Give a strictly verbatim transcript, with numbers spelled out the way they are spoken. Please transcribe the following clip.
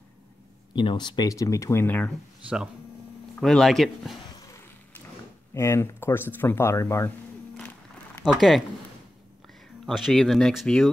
you know, spaced in between there. So, really like it. And of course, it's from Pottery Barn. Okay, I'll show you the next view.